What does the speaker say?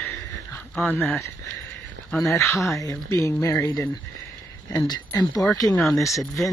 On that high of being married and embarking on this adventure.